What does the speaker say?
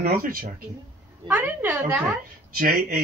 Another Jackie. I didn't know that. Jackie.